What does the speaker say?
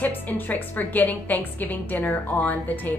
Tips and tricks for getting Thanksgiving dinner on the table.